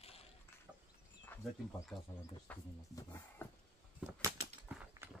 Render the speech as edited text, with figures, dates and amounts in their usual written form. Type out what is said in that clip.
Dă-te în partea asta la și tine la.